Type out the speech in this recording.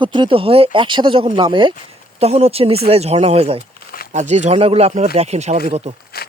একত্রিত হয়ে একসাথে যখন নামে তখন হচ্ছে নিচে যায় ঝর্ণা হয়ে যায়। আর যে ঝর্ণাগুলো আপনারা দেখেন স্বাভাবিকত।